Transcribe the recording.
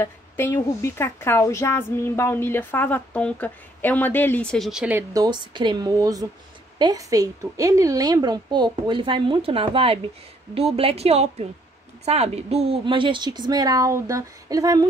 Tem o Rubi Cacau, Jasmim, Baunilha, Fava Tonka. É uma delícia, gente. Ele é doce, cremoso, perfeito. Ele lembra um pouco, ele vai muito na vibe do Black Opium, sabe? Do Majestic Esmeralda. Ele vai muito.